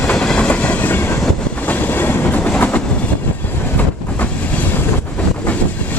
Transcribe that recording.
(no speech)